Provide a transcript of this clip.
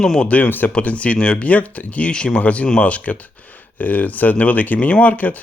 Дивимося потенційний об'єкт, діючий магазин Машкет. Це невеликий мінімаркет.